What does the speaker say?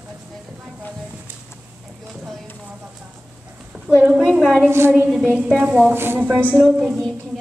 Let's visit my brother, and he'll tell you more about that. Little Green Riding Hood, the Big Bad Wolf, and the First Little Piggy.